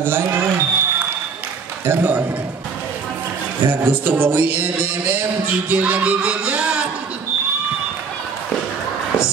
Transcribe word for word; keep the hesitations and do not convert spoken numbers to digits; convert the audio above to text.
Liner. Error. Yan, gusto bawiin ni M M. Gigil na gigil yan.